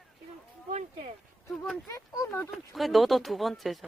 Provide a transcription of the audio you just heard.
지금 두 번째. 두 번째? 어, 나도. 그래, 너도 두 번째잖아.